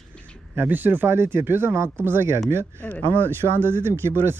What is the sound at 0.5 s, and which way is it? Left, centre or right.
Speech, right.